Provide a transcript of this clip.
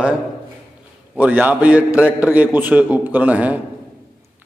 है। और यहाँ पे ये ट्रैक्टर के कुछ उपकरण हैं।